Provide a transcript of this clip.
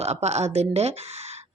അപ്പോൾ അതിന്റെ.